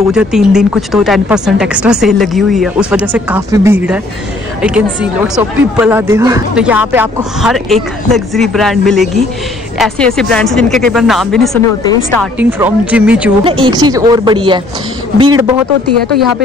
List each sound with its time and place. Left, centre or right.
0.1 s speech: centre
13.4 s speech: centre